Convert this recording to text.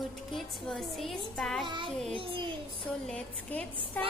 Good kids versus bad kids. So let's get started.